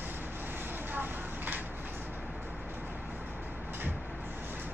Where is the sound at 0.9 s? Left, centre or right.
Right.